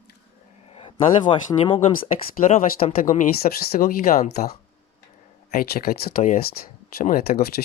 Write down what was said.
No ale właśnie, nie mogłem zeksplorować tamtego miejsca przez tego giganta. Ej, czekaj, co to jest? Czemu ja tego wcześniej